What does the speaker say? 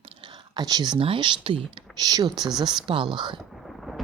А чи знаєш ти, що це за спалахи?